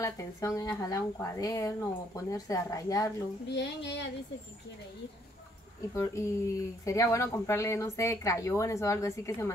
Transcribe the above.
La atención ella jalar un cuaderno o ponerse a rayarlo. Bien, ella dice que quiere ir. Y sería bueno comprarle, no sé, crayones o algo así que se